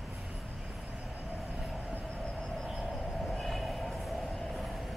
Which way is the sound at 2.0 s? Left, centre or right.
Centre.